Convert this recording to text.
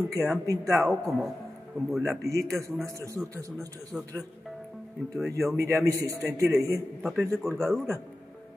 Que han pintado como lapiditas unas tras otras, unas tras otras. Entonces yo miré a mi asistente y le dije, un papel de colgadura.